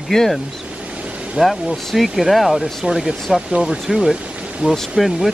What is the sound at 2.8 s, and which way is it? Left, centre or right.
Speech, centre.